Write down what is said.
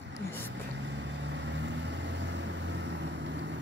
Este.